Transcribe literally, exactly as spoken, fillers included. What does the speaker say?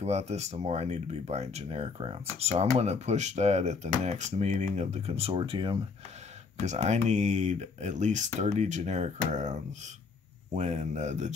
About this, the more I need to be buying generic rounds. So I'm gonna push that at the next meeting of the consortium, because I need at least thirty generic rounds when uh, the